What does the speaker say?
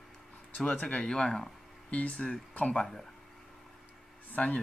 除了这个以外哈，1是空白的，3也。